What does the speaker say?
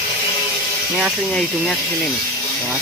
Ini aslinya hidungnya di sini nih. Yang